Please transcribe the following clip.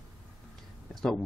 It's not.